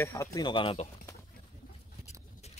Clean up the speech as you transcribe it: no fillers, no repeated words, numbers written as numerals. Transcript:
暑いのかなと。